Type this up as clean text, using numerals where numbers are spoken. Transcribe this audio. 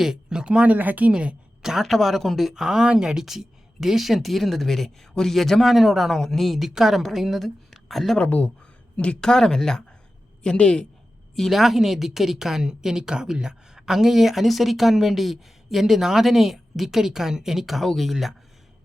ലുക്മാനുൽ ഹക്കീമിനെ ചാട്ടവാറ കൊണ്ട് ആഞ്ഞടിച്ച് ദേഷ്യം തീരുന്നത് വരെ, ഒരു യജമാനനോടാണോ നീ ധിക്കാരം പറയുന്നത്? അല്ല പ്രഭു, ധിക്കാരമല്ല. എന്റെ ഇലാഹിനെ ധിക്കരിക്കാൻ എനിക്കാവില്ല. അങ്ങയെ അനുസരിക്കാൻ വേണ്ടി എന്റെ നാഥനെ ധിക്കരിക്കാൻ എനിക്കാവുകയില്ല.